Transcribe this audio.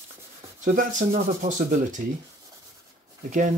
So that's another possibility. Again,